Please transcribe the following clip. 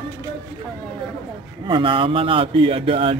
Mana, mana fi a.